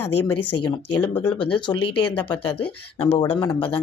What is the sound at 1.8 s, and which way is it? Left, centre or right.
Speech, left.